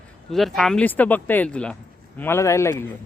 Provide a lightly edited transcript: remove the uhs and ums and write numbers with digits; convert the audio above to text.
तू जर थांबलीस तर बघता येईल तुला, मला जायला लागेल पण.